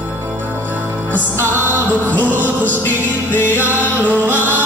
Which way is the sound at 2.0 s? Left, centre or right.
Left.